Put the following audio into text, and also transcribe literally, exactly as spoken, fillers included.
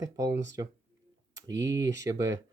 Повністю. І щоб.